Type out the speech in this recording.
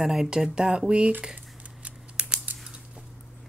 That I did that week.